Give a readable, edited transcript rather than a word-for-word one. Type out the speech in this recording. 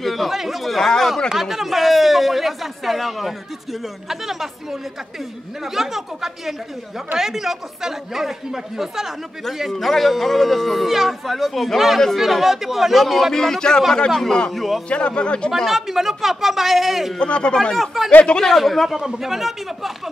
Ata na mbala nsima koleka te, ata na mbala nsima oleka te. Yo mpo okoka bien te, oyebi na okosala te, osala no mpe bien te. Te mpo obanda obima no papa ba e. Obanda obima papa.